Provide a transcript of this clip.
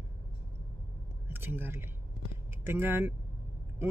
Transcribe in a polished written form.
A chingarle. Que tengan.